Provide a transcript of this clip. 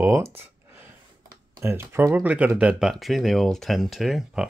It's probably got a dead battery, they all tend to, apart